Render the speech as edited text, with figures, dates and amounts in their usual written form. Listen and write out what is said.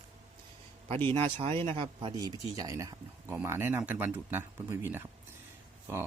พระดีน่าใช้นะครับพระดีพิธีใหญ่นะครับ ก็มาแนะนำกันวันหยุดนะเพื่อนๆพี่นะครับ ก็